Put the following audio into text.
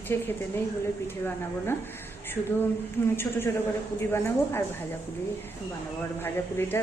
পিঠে খেতে নেই বলে পিঠে বানাবো না, শুধু ছোট ছোট করে পুলি বানাবো আর ভাজা পুলি বানাবো। আর ভাজা পুলিটা